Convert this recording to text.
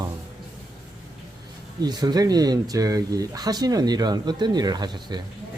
이 선생님 저기 하시는 일은 어떤 일을 하셨어요?